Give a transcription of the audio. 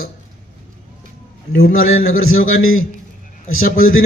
निवडून आलेल्या नगरसेवकांनी कशा पद्धतीने.